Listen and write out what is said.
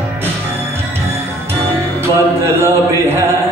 But the love behind.